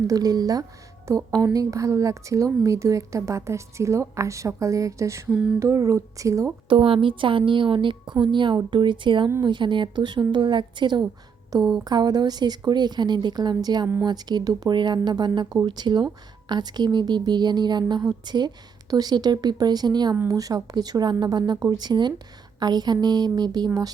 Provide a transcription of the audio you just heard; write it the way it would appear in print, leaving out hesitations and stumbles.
আলহামদুলিল্লাহ। তো অনেক ভালো লাগছিল, মৃদু একটা বাতাস ছিল আর সকালের একটা সুন্দর রোদ ছিল। তো আমি চা নিয়ে অনেকক্ষণই আউটডোরে ছিলাম, ওইখানে এত সুন্দর লাগছিল। তো খাওয়া দাওয়া শেষ করে এখানে দেখলাম যে আম্মু আজকে দুপুরে রান্না বান্না করছিল। আজকে মেবি বিরিয়ানি রান্না হচ্ছে, তো সেটার প্রিপারেশনই আম্মু সব কিছু রান্না বান্না করছিলেন। আর এখানে মেবি।